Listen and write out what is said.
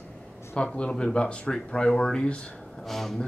Talk a little bit about street priorities.